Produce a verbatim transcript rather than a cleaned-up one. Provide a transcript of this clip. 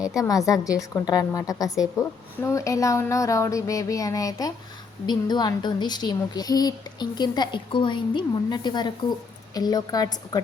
అయితే మజాక్ చేసుకుంటారు అనమాట కాసేపు. నువ్వు ఎలా ఉన్నావు రౌడీ బేబీ అని అయితే బిందు అంటుంది శ్రీముఖి. హీట్ ఇంకింత ఎక్కువైంది. మొన్నటి వరకు ఎల్లో కార్డ్స్ ఒకటి.